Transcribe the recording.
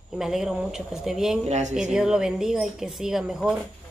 Y me alegro mucho que esté bien. Gracias, que Dios lo bendiga y que siga mejor.